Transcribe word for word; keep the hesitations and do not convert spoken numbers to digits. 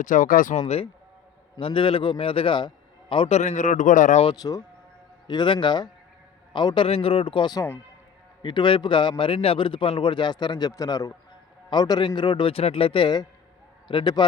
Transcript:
వచ్చే అవకాశం ఉంది. నందివెలుగు మీదుగా outer ring road కూడా రావచ్చు. ఈ విధంగా outer ring road కోసం ఇటువైపుగా మరిన్ని అభివృద్ధి పనులు కూడా చేస్తారని చెప్తున్నారు. Outer ring road వచ్చినట్లయితే రెడ్డిపాలెం.